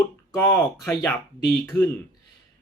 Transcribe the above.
ก็ขยับดีขึ้น